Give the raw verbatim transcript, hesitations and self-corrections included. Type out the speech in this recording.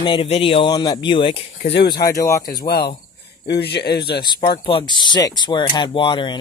Made a video on that Buick because it was hydrolocked as well. It was, it was a spark plug six where it had water in it.